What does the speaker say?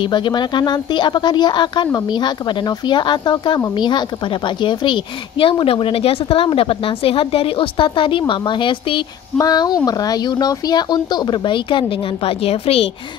Bagaimanakah nanti, apakah dia akan memihak kepada Novia ataukah memihak kepada Pak Jeffrey? Ya, mudah-mudahan aja setelah mendapat nasihat dari Ustadz tadi, Mama Hesti mau merayu Novia untuk berbaikan dengan Pak Jeffrey.